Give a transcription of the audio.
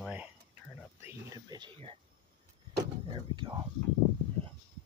Anyway, turn up the heat a bit here. There we go.